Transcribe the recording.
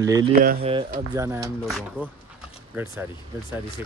ले लिया है, अब जाना है हम लोगों को गड़सारी। गड़सारी से।